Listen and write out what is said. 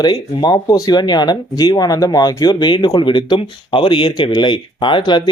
ம.பொ. சிவஞானம், ஜீவானந்தம் ஆகியோர் வேண்டுகோள் விடுத்தும் அவர் ஏற்கவில்லை. 1900.